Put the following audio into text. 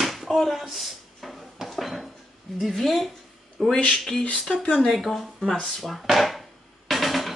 Oraz 2 łyżki stopionego masła.